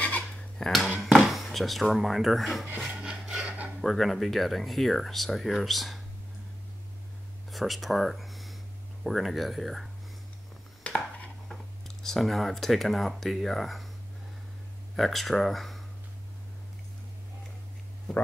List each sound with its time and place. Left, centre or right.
0.6 s speech: centre
3.0 s rub: centre
3.4 s a sound: right
3.8 s speech: centre
7.5 s speech: centre
10.8 s a sound: left
12.0 s speech: centre
15.0 s speech: centre